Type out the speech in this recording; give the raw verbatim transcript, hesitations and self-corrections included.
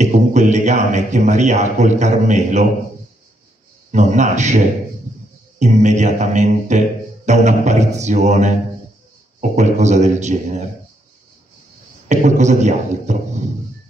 E comunque il legame che Maria ha col Carmelo non nasce immediatamente da un'apparizione o qualcosa del genere, è qualcosa di altro.